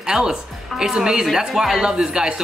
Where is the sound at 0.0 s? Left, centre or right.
Centre.